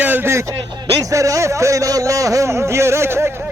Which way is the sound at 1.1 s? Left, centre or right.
Right.